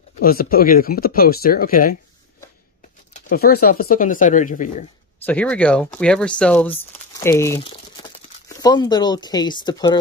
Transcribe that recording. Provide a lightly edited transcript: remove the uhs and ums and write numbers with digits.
Oh, okay, they come with the poster. Okay. But first off, let's look on the side right over here. So here we go. We have ourselves a fun little case to put our